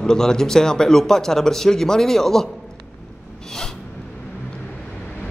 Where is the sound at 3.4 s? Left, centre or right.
Centre.